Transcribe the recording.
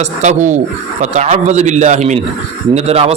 ഫതഅവ്വദ് ബില്ലാഹി മിൻ. ഇങ്ങനത്തെ ഒരു അവസ്ഥ.